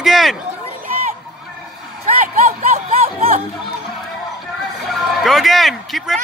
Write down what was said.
Again. Do it again. Try. Go, go, go, go. Go again. Keep ripping.